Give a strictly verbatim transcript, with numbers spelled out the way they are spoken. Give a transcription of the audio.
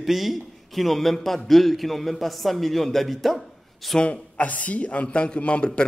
Pays qui n'ont même pas deux, qui n'ont même pas cent millions d'habitants sont assis en tant que membres.